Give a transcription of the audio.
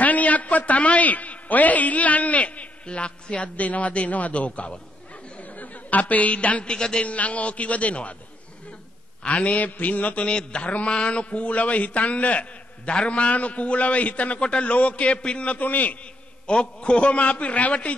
ගැහැණියක්ව තමයි ඔය ඉල්ලන්නේ. ලක්ෂයක් දෙනවද ඕකව? අපේ ඉඩම් ටික දෙන්නම් ඕකිව දෙනවද? අනේ පින්නතුනේ ධර්මානුකූලව හිතන්න. ධර්මානුකූලව හිතනකොට ලෝකයේ පින්නතුනේ ඔක්කොම අපි රැවටි.